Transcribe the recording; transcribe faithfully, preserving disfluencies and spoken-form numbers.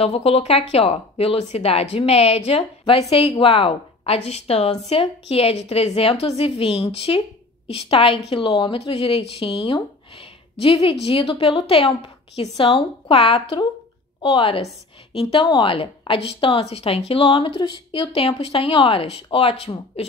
Então, vou colocar aqui, ó, velocidade média vai ser igual à distância, que é de trezentos e vinte, está em quilômetros direitinho, dividido pelo tempo, que são quatro horas. Então, olha, a distância está em quilômetros e o tempo está em horas. Ótimo! Eu